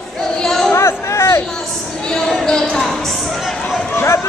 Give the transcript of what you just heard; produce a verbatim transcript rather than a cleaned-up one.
Julio Studio Wilcox. Grab the